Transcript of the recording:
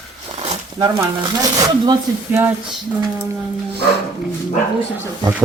Нормально, знаешь? 125 на 80. А що?